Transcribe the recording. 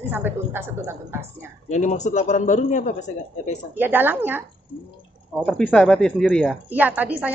Ini sampai tuntas setuntas-tuntasnya. Yang dimaksud laporan baru ini apa, Kaesang? Ya dalangnya. Oh, terpisah berarti sendiri ya? Iya, tadi saya.